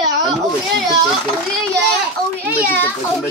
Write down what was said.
Anu be si pepe.